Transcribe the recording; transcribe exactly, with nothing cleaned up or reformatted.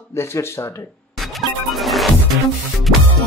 Let's get started.